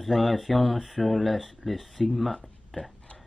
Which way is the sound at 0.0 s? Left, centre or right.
Centre.